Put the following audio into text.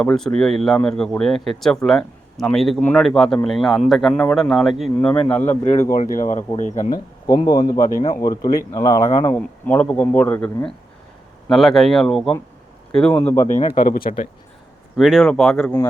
Double சுழியோ இல்லாமல் இருக்கக்கூடிய ஹெச்எஃப்ல நம்ம இதுக்கு முன்னாடி பார்த்தோம் இல்லைங்களா, அந்த கண்ணை விட நாளைக்கு இன்னுமே நல்ல ப்ரீடு குவாலிட்டியில் வரக்கூடிய கன்று. கொம்பு வந்து பார்த்திங்கன்னா ஒரு துளி நல்லா அழகான முளப்பு கொம்போடு இருக்குதுங்க. நல்லா கைகால் ஊக்கம். இது வந்து பார்த்திங்கன்னா கருப்பு சட்டை. வீடியோவில் பார்க்குறக்குங்க.